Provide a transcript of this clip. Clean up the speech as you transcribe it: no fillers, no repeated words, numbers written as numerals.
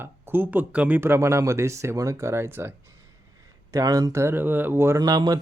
खूप कमी प्रमाणामध्ये सेवन करायचं आहे. त्यानंतर वरणामध्ये.